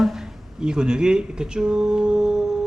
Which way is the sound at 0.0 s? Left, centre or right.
Centre.